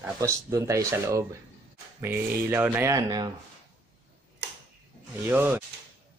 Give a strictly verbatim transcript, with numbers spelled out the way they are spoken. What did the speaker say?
Tapos doon tayo sa loob. May ilaw na yan. Oh. Ayun.